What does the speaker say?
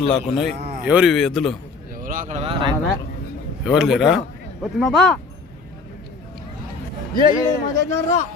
లాక్కున్నాయి. ఎవరు ఇవి ఎద్దులు? ఎవరు లేరా?